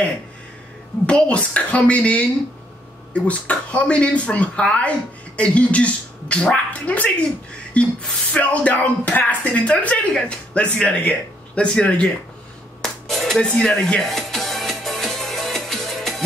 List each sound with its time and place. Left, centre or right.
1.0 s a child's voice: centre
12.8 s music: centre
13.6 s speech: centre
14.1 s music: centre